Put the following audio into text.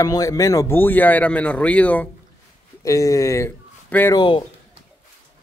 Menos bulla, era menos ruido, pero.